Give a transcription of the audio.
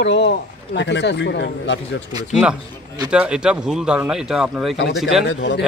এখানে পুলিশ লাঠিচার্জ করেছে। না, এটা ভুল ধারণা, এটা আপনারা এখানে ছিলেন।